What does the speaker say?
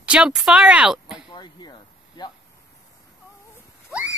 Jump far out. Like right here. Yep.